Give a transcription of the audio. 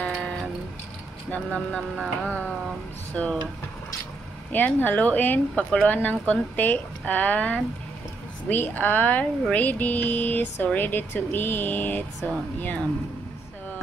Nam nam nam nam. So, yan, haluin, pakuluan ng konti, and we are ready. So, ready to eat. So, yum. So,